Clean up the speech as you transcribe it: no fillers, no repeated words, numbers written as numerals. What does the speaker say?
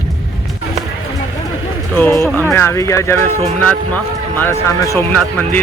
તો અમે આવી ગયા છે હવે સોમનાથમાં. મારા સામે સોમનાથ મંદિર.